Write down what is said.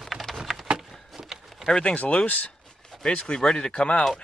Everything's loose, basically ready to come out.